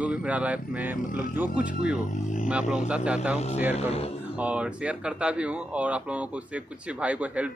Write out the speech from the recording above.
जो भी मेरा लाइफ में मतलब जो कुछ भी हो मैं आप लोगों के साथ चाहता हूँ शेयर करूँ और शेयर करता भी हूँ और आप लोगों को उससे कुछ भाई को हेल्प।